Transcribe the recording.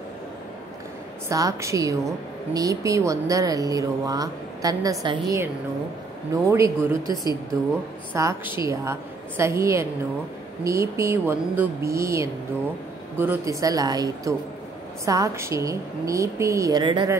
ಸಾಕ್ಷಿಯು ನಿಪಿ 1ರಲ್ಲಿರುವ ತನ್ನ ಸಹಿಯನ್ನು ನೋಡಿ ಗುರುತಿಸಿದ್ದು, ಸಾಕ್ಷಿಯ ಸಹಿಯನ್ನು ನಿಪಿ 1 ಬಿ ಎಂದು ಗುರುತಿಸಲಾಯಿತು. ಸಾಕ್ಷಿ ನಿಪಿ 2ರ.